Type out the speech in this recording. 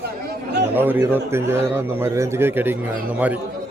இதெல்லாம் ஒரு 25,000 இந்த மாதிரி ரேஞ்சுக்கே கிடைக்குங்க இந்த மாதிரி.